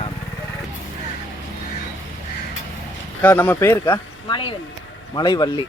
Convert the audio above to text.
அக்கா, நம்ம பேருக்கா? மலைவள்ளி. மலைவள்ளி.